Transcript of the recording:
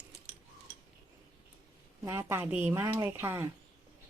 หน้าตาดีมากเลยค่ะ